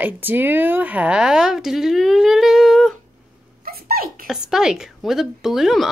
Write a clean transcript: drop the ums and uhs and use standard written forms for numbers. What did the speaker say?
I do have a spike. A spike with a bloom